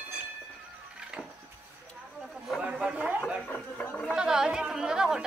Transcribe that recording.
तो दादाजी तुमने तो होटल।